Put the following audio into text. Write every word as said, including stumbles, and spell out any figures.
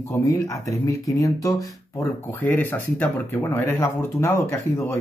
mil a tres mil quinientos por coger esa cita, porque bueno, eres el afortunado que has ido hoy.